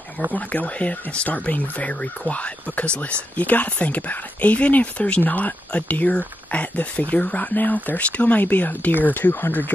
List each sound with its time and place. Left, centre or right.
0.3 s speech: left